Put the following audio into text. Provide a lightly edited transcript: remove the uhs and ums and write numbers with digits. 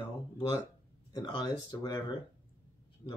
Blunt and honest or whatever. No.